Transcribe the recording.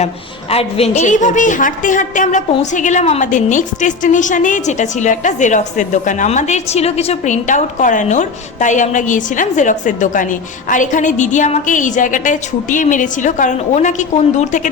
Adventure. এইভাবেই হাঁটতে হাঁটতে আমরা পৌঁছে গেলাম আমাদের নেক্সট ডেস্টিনেশনে, যেটা ছিল একটা জেরক্সের দোকান। আমাদের ছিল কিছু প্রিন্ট আউট করানোর, তাই আমরা গিয়েছিলাম জেরক্সের দোকানে। আর এখানে দিদি আমাকে এই জায়গাটায় ছুটিয়ে মেরেছিল, কারণ ও নাকি কোন দূর থেকে।